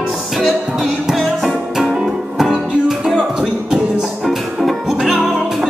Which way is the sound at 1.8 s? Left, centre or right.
Centre.